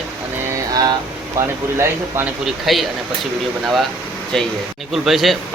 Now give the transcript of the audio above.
અને આ પાણીપુરી લાવી છે, પાણીપુરી ખાઈ અને પછી વિડીયો બનાવવા જઈએ. નિકુલભાઈ છે.